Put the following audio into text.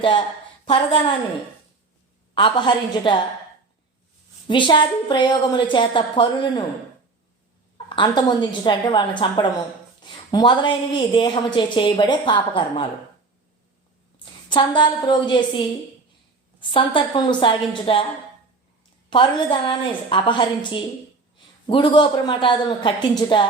పరధనాన్ని అపహరించుట, విషాది ప్రయోగముల చేత పరులను అంతమొందించుట అంటే వాళ్ళని చంపడము మొదలైనవి దేహము చేయబడే పాపకర్మాలు. చందాలు ప్రోగు చేసి సంతర్పణలు సాగించుట, పరుల ధనాన్ని అపహరించి గుడిగోపుర మఠాదులను కట్టించుట.